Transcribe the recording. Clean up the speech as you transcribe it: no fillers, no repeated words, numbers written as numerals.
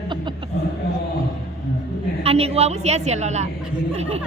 อันนี้กูว่ามึงเสียเสียแล้วล่ะ